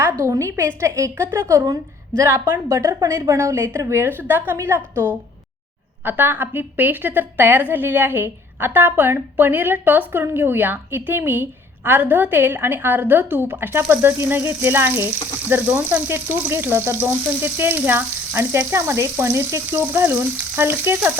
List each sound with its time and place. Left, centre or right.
0.0 s a woman's voice: right